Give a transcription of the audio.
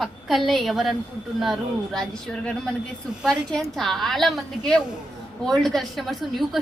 పక్కనే ఎవరు అనుకుంటున్నారు? రాజేశ్వర్ గారు మనకి సుపరిచయం చాలా మందికే, old customers, new.